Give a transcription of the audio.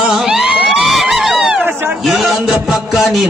ಇಲ್ಲಂದ್ರ ಪಕ್ಕ ನೀ.